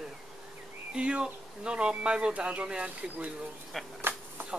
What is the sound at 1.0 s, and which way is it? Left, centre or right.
Speech, right.